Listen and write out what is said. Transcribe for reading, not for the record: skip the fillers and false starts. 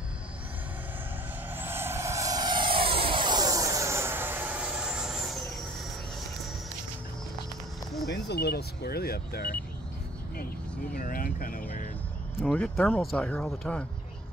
The wind's a little squirrely up there. Moving around kind of weird. Well, we get thermals out here all the time.